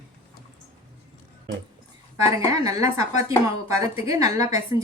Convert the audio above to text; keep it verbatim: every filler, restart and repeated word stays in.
பாருங்க, நல்லா சப்பாத்தி மாவு பதத்துக்கு நல்லா பிசைஞ்சு.